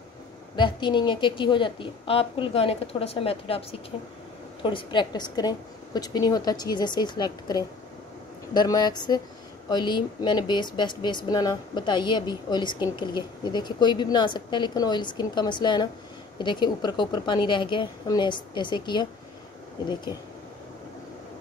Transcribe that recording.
रहती नहीं है, केकी हो जाती है। आपको लगाने का थोड़ा सा मेथड आप सीखें, थोड़ी सी प्रैक्टिस करें, कुछ भी नहीं होता, चीज़ें सही सिलेक्ट करें। डर्माक्स ऑयली मैंने base, best base बनाना बताइए अभी ऑयली स्किन के लिए। ये देखिए कोई भी बना सकता है, लेकिन ऑयल स्किन का मसला है ना। ये देखिए ऊपर का ऊपर पानी रह गया, हमने ऐसे किया, ये देखिए।